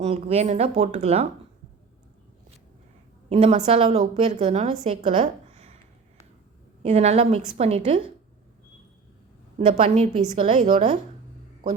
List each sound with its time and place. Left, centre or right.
0.0 s a woman's voice: right
3.2 s a woman's voice: right
5.2 s a sound: right
6.8 s a woman's voice: right
9.6 s a woman's voice: right